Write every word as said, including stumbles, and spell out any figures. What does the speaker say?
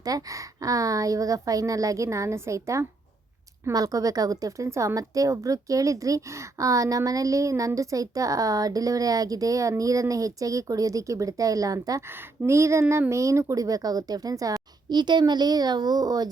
ಇವಾಗ ಫೈನಲಾಗಿ ನಾನು ಸಹಿತ ಮಲ್ಕೋಬೇಕಾಗುತ್ತೆ ಫ್ರೆಂಡ್ಸ್. ಮತ್ತು ಒಬ್ಬರು ಕೇಳಿದ್ರಿ, ನಮ್ಮನೇಲಿ ನಂದು ಸಹಿತ ಡೆಲಿವರಿ ಆಗಿದೆ, ನೀರನ್ನು ಹೆಚ್ಚಾಗಿ ಕುಡಿಯೋದಕ್ಕೆ ಬಿಡ್ತಾ ಇಲ್ಲ ಅಂತ. ನೀರನ್ನು ಮೇಯ್ನು ಕುಡಿಬೇಕಾಗುತ್ತೆ ಫ್ರೆಂಡ್ಸ್. ಈ ಟೈಮಲ್ಲಿ ನಾವು.